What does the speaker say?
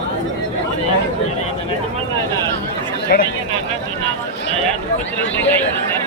நான் என்ன சொன்னேன்?